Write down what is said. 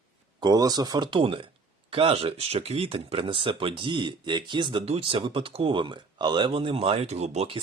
Колесо фортуни каже, що квітень принесе події, які здадуться випадковими, але вони мають глибокий.